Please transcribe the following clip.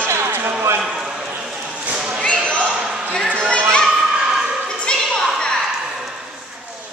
2-1. There you go. 2-1. Continue off that.